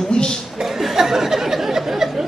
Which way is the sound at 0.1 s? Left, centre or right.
Left.